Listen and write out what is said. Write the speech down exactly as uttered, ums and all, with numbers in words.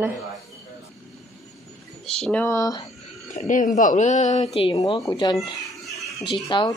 Xin nó đêm bậu đó chỉ mua của chân chỉ tao.